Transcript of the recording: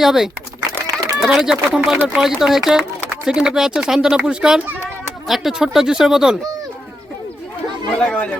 হবে। এবারে যে প্রথম পর্বের পরাজিত হয়েছে সে কিন্তু পেয়ে যাচ্ছে সান্ত্বনা পুরস্কার, একটা ছোট্ট জুসের বোতল।